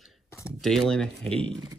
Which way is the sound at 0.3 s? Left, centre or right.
Centre.